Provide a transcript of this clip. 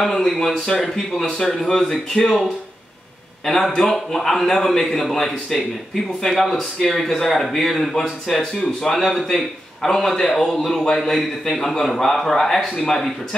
Commonly when certain people in certain hoods are killed, and I'm never making a blanket statement. People think I look scary because I got a beard and a bunch of tattoos. So I never think, I don't want that old little white lady to think I'm going to rob her. I actually might be protecting.